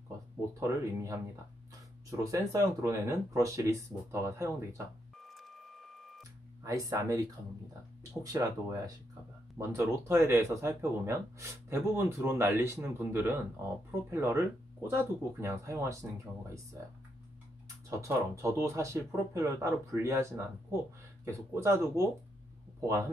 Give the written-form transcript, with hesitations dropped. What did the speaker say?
모터를 의미합니다. 주로 센서형 드론에는 브러시리스 모터가 사용되죠. 아이스 아메리카노입니다. 혹시라도 오해하실까봐. 먼저 로터에 대해서 살펴보면 대부분 드론 날리시는 분들은 프로펠러를 꽂아두고 그냥 사용하시는 경우가 있어요. 저처럼 저도 사실 프로펠러를 따로 분리하진 않고 계속 꽂아두고 보관합니다.